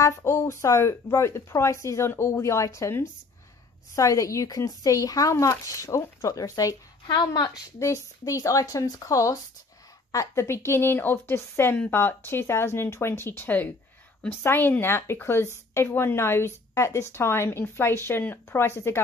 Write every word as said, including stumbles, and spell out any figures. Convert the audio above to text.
I've also wrote the prices on all the items so that you can see how much, oh, drop the receipt, how much this these items cost at the beginning of December two thousand twenty-two. I'm saying that because everyone knows at this time inflation, prices are going.